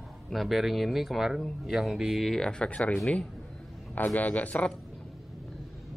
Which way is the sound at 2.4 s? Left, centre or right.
Centre.